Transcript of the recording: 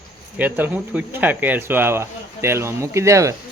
હેતલ, હું થુચ્છા કેરસો આવા તેલમાં મૂકી દે હવે.